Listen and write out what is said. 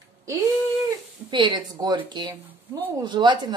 И перец горький. Ну, желательно.